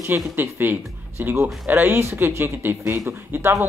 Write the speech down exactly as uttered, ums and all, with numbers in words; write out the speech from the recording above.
Tinha que ter feito, se ligou? Era isso que eu tinha que ter feito e tava.